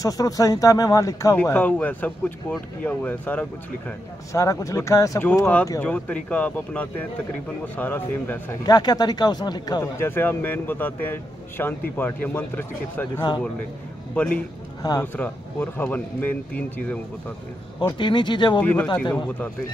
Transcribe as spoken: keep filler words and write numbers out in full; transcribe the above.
सुश्रुत संहिता में वहाँ लिखा हुआ है, लिखा हुआ है, सब कुछ कोट किया हुआ है, सारा कुछ लिखा है, सारा कुछ लिखा है, सब कुछ जो आप जो तरीका आप अपनाते हैं तकरीबन वो सारा सेम वैसा ही। क्या क्या तरीका उसमें लिखा हुआ है? जैसे आप मेन बताते हैं शांति पाठ या मंत्र चिकित्सा जिसको हाँ। बोल रहे, बलि हाँ। दूसरा और हवन, मेन तीन चीजें वो बताते हैं। और तीन ही चीजें वो भी बताते हैं बताते हैं।